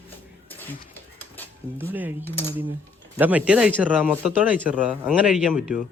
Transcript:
എന്തുപോലെ അഴിക്കുന്ന ആദ്യമേ? ഇതാ മറ്റേത് അഴിച്ചിടാ, മൊത്തത്തോടെ അഴിച്ചിടാ. അങ്ങനെ അഴിക്കാൻ പറ്റുമോ?